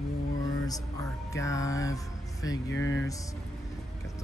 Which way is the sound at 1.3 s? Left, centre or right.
Centre.